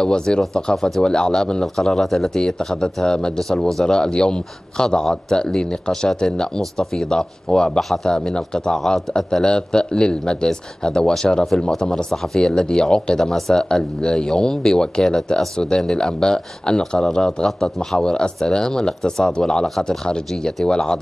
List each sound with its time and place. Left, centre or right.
0.0 s speech: centre